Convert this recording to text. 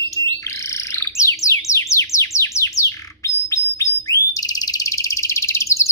(no speech)